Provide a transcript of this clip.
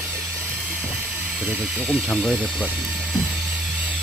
브레이크를 조금 잠가야 될 것 같습니다.